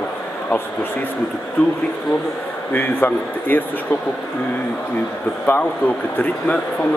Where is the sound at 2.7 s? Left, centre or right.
Left.